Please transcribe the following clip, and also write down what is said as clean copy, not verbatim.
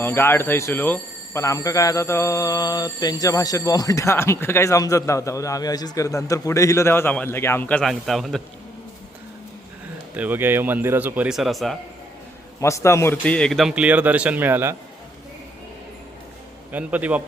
Guard थंयसलो, पण आमकां काय आता तो त्यांच्या भाषेत बुवा म्हणटा, आमकां काही समजत नव्हता, म्हणून आम्ही अशीच करत. नंतर पुढे इलो तेव्हा समजलं की आमकां सांगता म्हणून. ते बघा, हे मंदिराचो परिसर असा. मस्त मूर्ती, एकदम क्लिअर दर्शन मिळाला. गणपती बाप्पा.